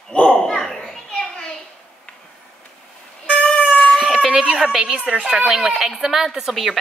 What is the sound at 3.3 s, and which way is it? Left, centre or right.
Cat, centre.